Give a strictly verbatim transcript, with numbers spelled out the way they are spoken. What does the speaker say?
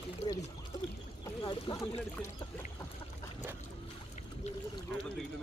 இப்படி அடிச்சு.